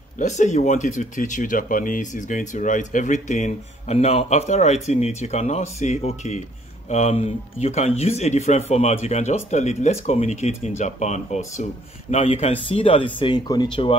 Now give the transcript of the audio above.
Let's say you want it to teach you Japanese, it's going to write everything. And now after writing it, you can now say, okay, you can use a different format. You can just tell it, let's communicate in Japan also. Now you can see that it's saying Konnichiwa.